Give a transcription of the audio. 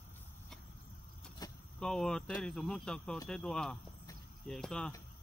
Koj ua teb li tus Hmoob coj koj ua teb dua, ces koj.